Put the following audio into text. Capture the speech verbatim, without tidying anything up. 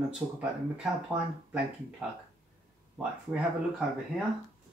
Going to talk about the McAlpine blanking plug. Right, if we have a look over here,